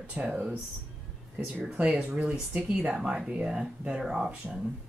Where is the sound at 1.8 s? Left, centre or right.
Right.